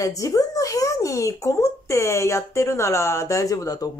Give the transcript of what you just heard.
自分の部屋にこもってやってるなら大丈夫だと思う。